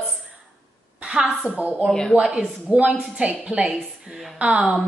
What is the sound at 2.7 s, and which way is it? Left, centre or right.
A woman's voice, right.